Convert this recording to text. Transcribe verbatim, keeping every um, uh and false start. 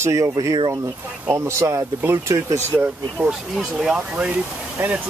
See over here on the on the side, the Bluetooth is uh, of course easily operated, and it's